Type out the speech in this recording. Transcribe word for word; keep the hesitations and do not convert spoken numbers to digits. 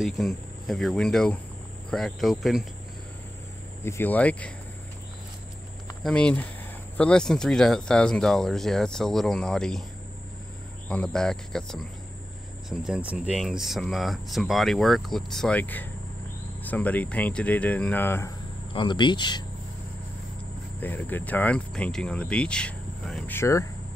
You can have your window cracked open if you like. I mean, for less than three thousand dollars, yeah, it's a little naughty on the back. Got some some dents and dings, some uh, some body work. Looks like somebody painted it in uh, on the beach. They had a good time painting on the beach, I am sure.